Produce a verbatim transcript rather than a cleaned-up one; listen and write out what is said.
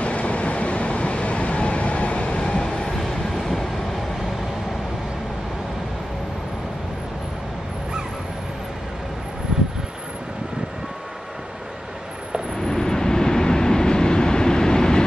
(no speech)